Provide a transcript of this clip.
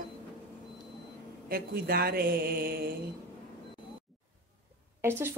É cuidar, é. Estas